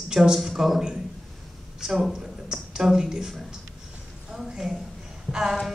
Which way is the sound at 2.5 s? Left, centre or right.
Right.